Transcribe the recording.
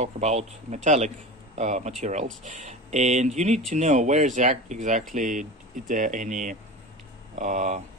Talk about metallic materials, and you need to know where exactly is there any